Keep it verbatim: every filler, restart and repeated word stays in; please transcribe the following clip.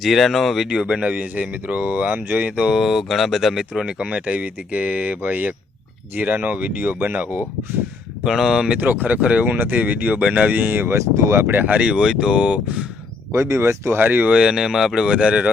જીરાનો video બનાવીએ છીએ મિત્રો. આમ જોઈએ તો ઘણા બધા મિત્રોની કમેન્ટ આવી હતી કે ભાઈ, એક જીરાનો વિડીયો બનાવો. પણ મિત્રો, ખરેખર એવું નથી. વિડીયો બનાવી વસ્તુ આપણે સારી હોય તો, કોઈ બી વસ્તુ સારી હોય અને એમાં આપણે વધારે.